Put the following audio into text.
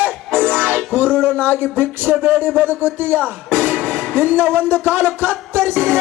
ಕುರುಡನಾಗಿ ಭಿಕ್ಷೆ ಬೇಡಿ ಬದುಕುತ್ತೀಯ. ನಿನ್ನ ಒಂದು ಕಾಲು ಕತ್ತರಿಸಿದರೆ.